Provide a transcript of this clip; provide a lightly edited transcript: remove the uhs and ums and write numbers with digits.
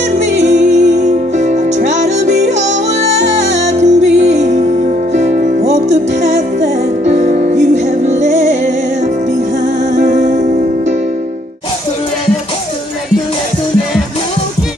Me. I try to be all I can be and walk the path that you have left behind. Left, left, left, left, left.